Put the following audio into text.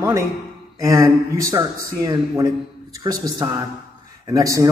Money, and you start seeing when it's Christmas time, and next thing you know,